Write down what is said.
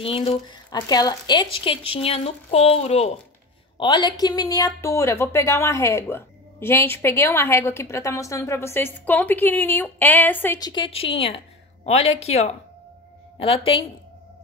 Aquela etiquetinha no couro. Olha que miniatura. Vou pegar uma régua. Gente, peguei uma régua aqui pra tá mostrando pra vocês quão pequenininho é essa etiquetinha. Olha aqui, ó. Ela tem